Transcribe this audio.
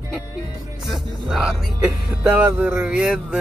Sorry, estaba durmiendo.